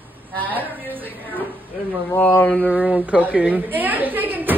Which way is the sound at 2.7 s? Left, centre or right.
Right.